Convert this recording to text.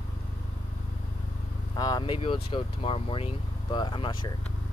Maybe we'll just go tomorrow morning, but I'm not sure.